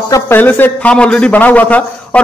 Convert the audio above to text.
आपका पहले से एक फार्म ऑलरेडी बना हुआ था और।